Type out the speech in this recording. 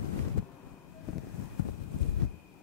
(no speech)